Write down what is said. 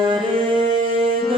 रे.